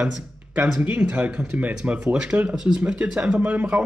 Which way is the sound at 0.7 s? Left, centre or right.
Centre.